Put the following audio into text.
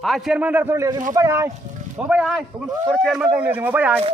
আয়, চেয়ারম্যান তোর লিয়ে দিম, ভাই আয়। ও ভাই আয়, তোর চেয়ারম্যান লিয়ে দিম, ও ভাই আয়।